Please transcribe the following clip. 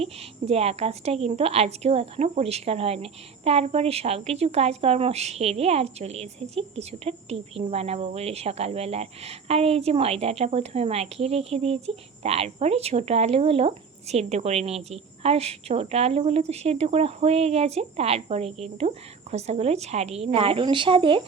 যে আকাশটা কিন্তু আজকেও এখনও পরিষ্কার হয়নি। তারপরে সব কিছু কাজকর্ম সেরে আর চলে এসেছি কিছুটা টিফিন বানাবো বলে সকালবেলার। আর এই যে ময়দাটা প্রথমে মাখিয়ে রেখে দিয়েছি, তারপরে ছোটো আলুগুলো সেদ্ধ করে নিয়েছি। আর ছোটো আলুগুলো তো সেদ্ধ করা হয়ে গেছে, তারপরে কিন্তু খোসাগুলো ছাড়িয়ে দারুণ স্বাদের।